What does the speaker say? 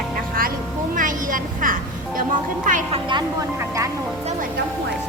นะคะ หรือผู้มาเยือนค่ะ เดี๋ยวมองขึ้นไปทางด้านบนทางด้านโน้นจะเหมือนกับหัว